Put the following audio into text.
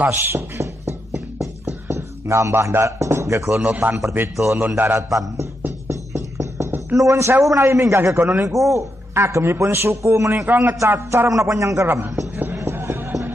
Tas ngambah ndak gegono tan berbeda non daratan. Nuwun sewu menawi minggah gegono niku agemipun suku menika ngecacar menapa nyengkerem?